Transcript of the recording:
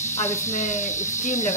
अब इसमें स्टीम लगा।